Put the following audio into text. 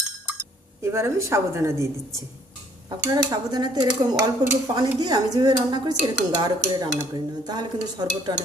এবার আমি সাবুদানা দিয়ে দিচ্ছি। আপনারা সাবুদানাতে এরকম অল্প অল্প পানি দিয়ে আমি যেভাবে রান্না করেছি এরকম গাঢ় করে রান্না করে নেবেন, তাহলে কিন্তু শরবতটা অনেক।